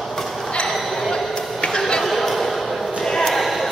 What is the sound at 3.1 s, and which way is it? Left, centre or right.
Basketball bounce, centre.